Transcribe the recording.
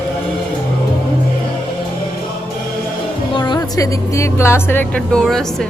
মনে হচ্ছে এদিক দিয়ে গ্লাসের একটা ডোর আছে।